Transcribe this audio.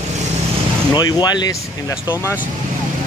No iguales en las tomas.